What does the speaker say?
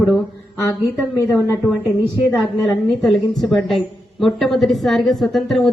ఆ గీతం మీద ఉన్నటువంటి నిషేధాజ్ఞలన్నీ తొలగించబడ్డాయి. మొట్టమొదటిసారిగా స్వతంత్రం.